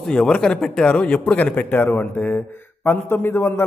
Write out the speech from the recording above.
ఎవరు కనిపెట్టారు, ఎప్పుడు కనిపెట్టారు అంటే 1900.